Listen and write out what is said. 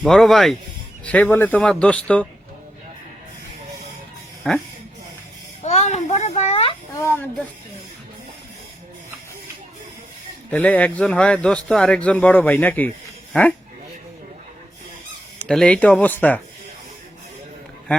বড় ভাই, সেই বলে তোমার দোস্ত। হ্যাঁ, ও আমার বড় ভাই, ও আমার দোস্ত। তাহলে একজন হয় দোস্ত আর একজন বড় ভাই নাকি? হ্যাঁ, তাহলে এই তো অবস্থা। হ্যাঁ।